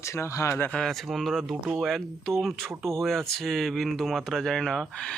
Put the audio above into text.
না, হ্যাঁ দেখা যাচ্ছে বন্ধুরা, দুটো একদম ছোট হয়ে আছে, বিন্দু মাত্রা যায় না।